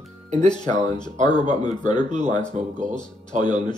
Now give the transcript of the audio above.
In this challenge, our robot moved red or blue lines to mobile goals, tall yellow